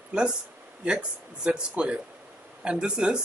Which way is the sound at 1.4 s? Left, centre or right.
Centre.